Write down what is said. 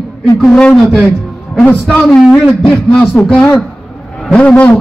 In coronatijd. En wat staan we hier heerlijk dicht naast elkaar. We mogen